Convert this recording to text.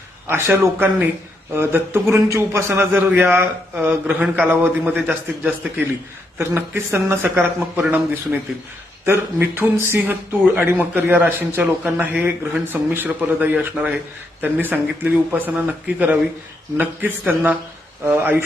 अशा लोकांनी दत्तगुरूंची उपासना जर या ग्रहण कालावधीमध्ये जास्तीत जास्त केली तर नक्कीच त्यांना सकारात्मक परिणाम दिसून येतील. तर मिथुन, सिंह, तूळ आणि मकर या राशींच्या लोकांना हे ग्रहण संमिश्र फलदायी असणार आहे. त्यांनी सांगितलेली उपासना नक्की करावी. नक्कीच त्यांना आयुष्य.